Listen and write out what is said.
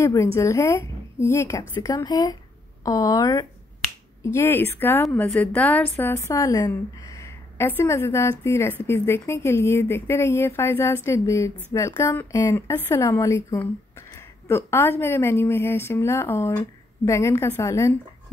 ये ब्रिंजल है, ये कैप्सिकम है और ये इसका मज़ेदार सा सालन। ऐसे मज़ेदार सी रेसिपीज़ देखने के लिए देखते रहिए फ़ाइज़ा's tidbits. Welcome and अस्सलाम वालेकुम। तो आज मेरे मेन्यू में है शिमला और बैंगन का सालन।